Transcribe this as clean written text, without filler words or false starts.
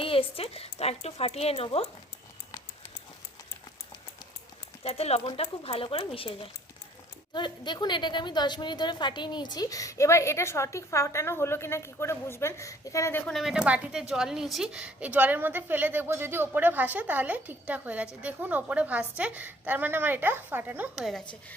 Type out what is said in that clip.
এসছে, তো একটু ফাটিয়ে নেবো যাতে লবণটা খুব ভালো করে মিশে যায়। দেখুন, এটাকে আমি 10 মিনিট ধরে ফাটিয়ে নিয়েছি। এবার এটা সঠিক ফাটানো হলো কিনা কি করে বুঝবেন? এখানে দেখুন, আমি একটা বাটিতে জল নিয়েছি, এই জলের মধ্যে ফেলে দেখবো, যদি ওপরে ভাসে তাহলে ঠিকঠাক হয়ে গেছে। দেখুন ওপরে ভাসছে, তার মানে আমার এটা ফাটানো হয়ে গেছে।